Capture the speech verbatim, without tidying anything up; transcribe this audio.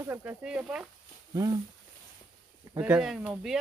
El castillo, pa. Mm. Okay. En noviembre.